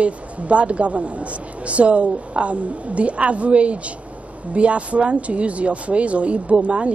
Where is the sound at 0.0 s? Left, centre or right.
Right.